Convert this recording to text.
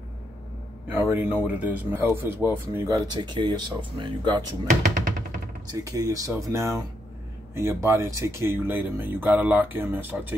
You already know what it is, man. Health is wealth, man. You got to take care of yourself, man. You got to, man. Take care of yourself now, and your body will take care of you later, man. You got to lock in, man. Start taking